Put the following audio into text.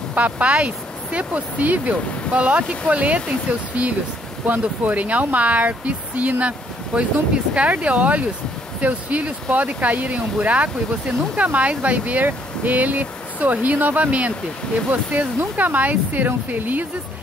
Papais, se possível, coloque colete em seus filhos quando forem ao mar, piscina, pois num piscar de olhos, seus filhos podem cair em um buraco e você nunca mais vai ver ele sorrir novamente. E vocês nunca mais serão felizes.